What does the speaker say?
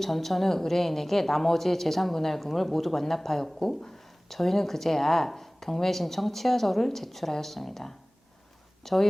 전처는 의뢰인에게 나머지 재산분할금을 모두 반납하였고 저희는 그제야 경매신청 취하서를 제출하였습니다. 저희